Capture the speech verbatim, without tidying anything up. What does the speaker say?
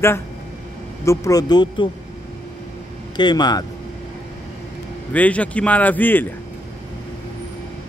Do produto queimado. Veja que maravilha!